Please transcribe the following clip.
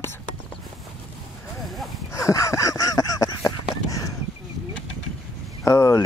Holy.